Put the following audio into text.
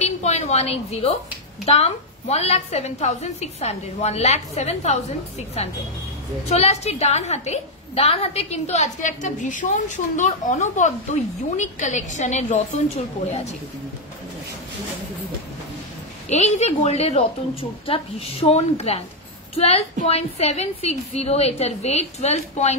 13.180, দাম 1,07,600, 1,07,600। চলে আসছি ডান হাতে। ডান হাতে কিন্তু আজকে একটা ভীষণ সুন্দর অনবদ্য ইউনিক কালেকশনের রতনচূড় পরে আছে। এই যে গোল্ডের রতনচূড়টা ভীষণ গ্র্যান্ড, 12.760 এটার ওয়েট, 12.